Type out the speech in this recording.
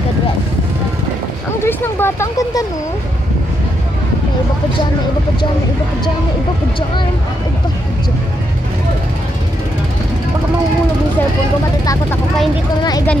The dress. Ang dress ng bata, ang ganda, no? May iba pa dyan, may iba pa dyan, may iba pa dyan, may iba pa dyan, may iba pa dyan. Baka mahuhulog yung cellphone ko, matatakot ako, kaya hindi ko na.